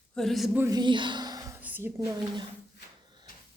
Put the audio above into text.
Різьбові з'єднання.